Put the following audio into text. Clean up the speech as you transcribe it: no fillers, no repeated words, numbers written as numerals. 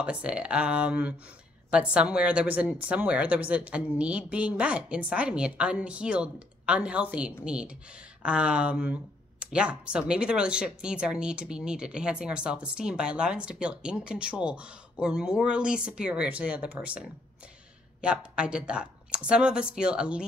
Opposite. But somewhere there was a need being met inside of me, an unhealed, unhealthy need. Yeah, so maybe the relationship feeds our need to be needed, enhancing our self-esteem by allowing us to feel in control or morally superior to the other person. Yep, I did that. Some of us feel a